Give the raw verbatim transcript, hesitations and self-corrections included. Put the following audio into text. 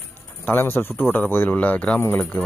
தலைவாசல் சுற்று வட்டார பகுதியில் உள்ள கிராமங்களுக்கு.